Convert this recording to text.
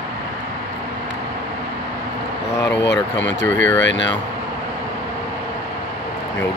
A lot of water coming through here right now. The old